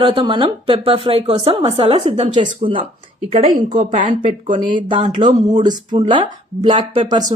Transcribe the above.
తర్వాత మనం pepper fry కోసం మసాలా సిద్ధం చేసుకుందాం. ఇక్కడ ఇంకో ప్యాన్ పెట్టుకొని దాంట్లో 3 స్పూన్ల బ్లాక్ పెప్పర్స్.